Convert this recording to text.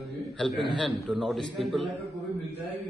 helping hand to Northeast people.